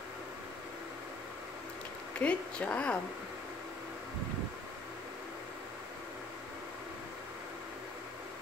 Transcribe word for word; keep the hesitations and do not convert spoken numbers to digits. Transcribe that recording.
Good job.